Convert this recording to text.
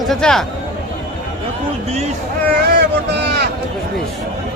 চাচা? 21 20। 21 20।